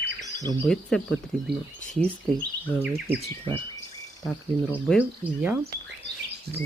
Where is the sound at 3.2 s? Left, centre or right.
Centre.